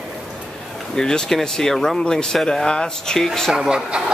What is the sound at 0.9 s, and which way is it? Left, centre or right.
Speech, centre.